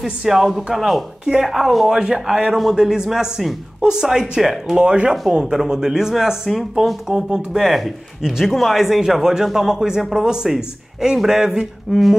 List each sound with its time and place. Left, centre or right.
0.0 s speech: centre
1.2 s speech: centre
1.5 s speech: centre
4.7 s speech: right
5.4 s speech: centre